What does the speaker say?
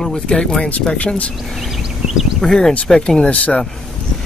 With Gateway Inspections. We're here inspecting this.